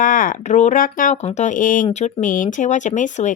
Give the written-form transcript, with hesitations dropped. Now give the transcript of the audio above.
รู้รากเหง้าของตัวเอง ชุดหมีนใช่ว่าจะไม่สวย